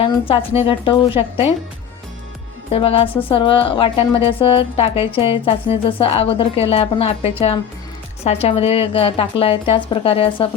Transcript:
कारण चाचणी घट्ट होऊ शकते. तर बघा, असं सर्व वाट्यांमध्ये असं टाकायचे आहे चाचणी. जसं अगोदर केलं आहे आपण, आप्याच्या साच्यामध्ये टाकलं आहे, त्याच प्रकारे असं.